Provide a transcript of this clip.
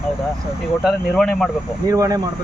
ಹೌದಾ? ಈಗ ಒಟ್ಟಾರೆ ನಿರ್ವಹಣೆ ಮಾಡಬೇಕು. ನಿರ್ವಹಣೆ ಮಾಡಬೇಕು.